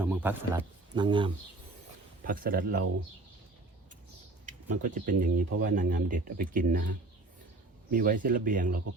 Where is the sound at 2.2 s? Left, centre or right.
Right.